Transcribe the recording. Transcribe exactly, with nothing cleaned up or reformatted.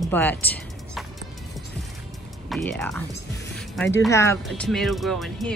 But yeah, I do have a tomato growing here.